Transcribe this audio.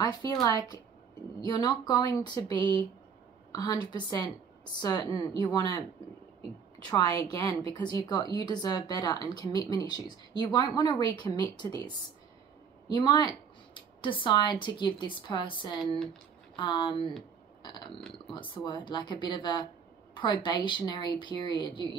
I feel like you're not going to be 100% certain you want to try again because you've got you deserve better and commitment issues. You won't want to recommit to this. You might decide to give this person, what's the word, like a bit of a probationary period.